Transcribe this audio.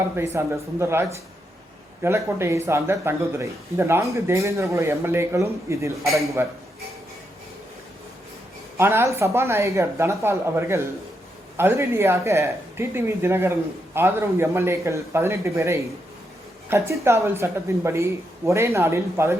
சார்ந்த சுந்தர்ராஜ், நிலக்கோட்டையை சார்ந்த தங்கதுரை, இந்த 4 தேவேந்திரகுல எம்எல்ஏக்களும் இதில் அடங்குவர். ஆனால் சபாநாயகர் தனபால் அவர்கள் அதிரடியாக டிடிவி தினகரன் ஆதரவு எம்எல்ஏக்கள் 18 பேரை கட்சித்தாவல் சட்டத்தின்படி ஒரே நாளில் பதவி